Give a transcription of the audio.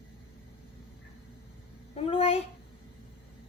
ลำรวย